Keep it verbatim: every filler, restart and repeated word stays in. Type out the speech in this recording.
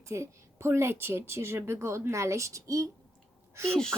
Polecieć, żeby go odnaleźć i szukać.